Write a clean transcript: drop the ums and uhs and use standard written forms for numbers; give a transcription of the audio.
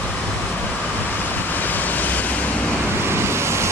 (no speech)